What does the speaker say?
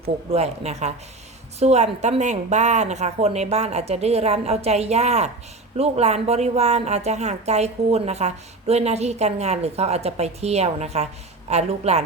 ฟุกด้วยนะคะ ส่วนตำแหน่งบ้านนะคะ คนในบ้านอาจจะดื้อรั้นเอาใจยาก ลูกหลานบริวารอาจจะห่างไกลคุณนะคะ ด้วยหน้าที่การงานหรือเขาอาจจะไปเที่ยวนะคะลูกหลาน